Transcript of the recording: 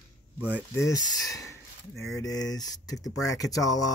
But this, there it is. Took the brackets all